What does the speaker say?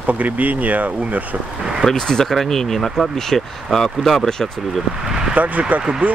Погребения умерших. Провести захоронение на кладбище. Куда обращаться людям? Так же, как и было.